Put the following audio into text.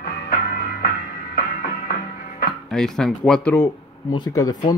Ahí están cuatro músicas de fondo.